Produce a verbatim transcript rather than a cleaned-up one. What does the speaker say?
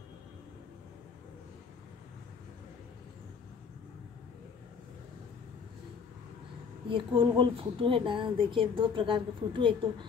ये गोल गोल फोटो है, देखिए दो प्रकार के फोटो, एक तो।